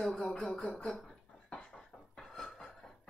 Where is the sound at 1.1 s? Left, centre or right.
Left.